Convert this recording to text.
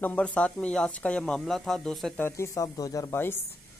Number 7 में आज का यह मामला था 233 ऑफ 2022।